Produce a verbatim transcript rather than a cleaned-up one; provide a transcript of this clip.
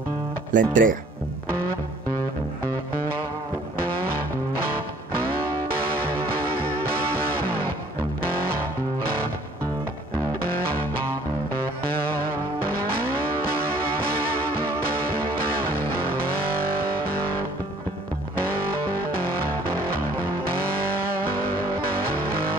La entrega.